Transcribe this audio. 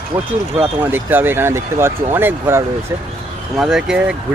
প্রচুর ঘোড়া তোমরা দেখতে পাবে এখানে, দেখতে পাচ্ছ অনেক ঘোড়া রয়েছে। তোমাদেরকে ঘুরে।